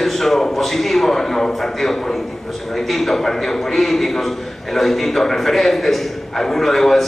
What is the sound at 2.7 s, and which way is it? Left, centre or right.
A man's voice, centre.